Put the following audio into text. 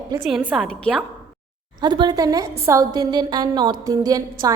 Apply ചെയ്യാൻ സാധിക്കുക. അതുപോലെ തന്നെ South Indian and North Indian,